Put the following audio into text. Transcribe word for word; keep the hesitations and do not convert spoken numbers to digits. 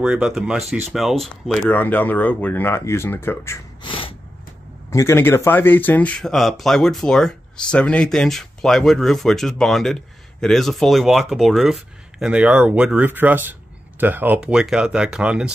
Worry about the musty smells later on down the road when you're not using the coach. You're gonna get a five eighths inch uh, plywood floor, seven eighths inch plywood roof, which is bonded. It is a fully walkable roof, and they are a wood roof truss to help wick out that condensation.